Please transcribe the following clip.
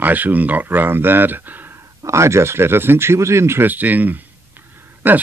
I soon got round that. I just let her think she was interesting. That's